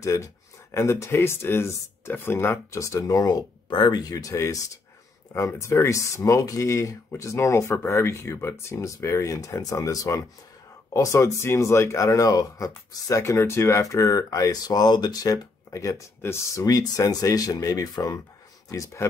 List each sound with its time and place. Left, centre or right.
0.0 s speech: left
3.7 s speech: left
4.2 s speech: left
16.2 s speech: left
16.6 s speech: left